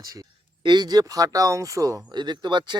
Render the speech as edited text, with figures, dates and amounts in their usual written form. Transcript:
এই যে ফাটা অংশ, এই দেখতে পাচ্ছেন।